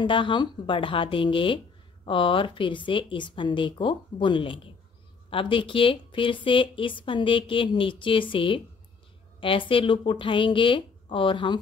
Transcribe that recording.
फंदा हम बढ़ा देंगे और फिर से इस फंदे को बुन लेंगे। अब देखिए फिर से इस फंदे के नीचे से ऐसे लूप उठाएंगे और हम।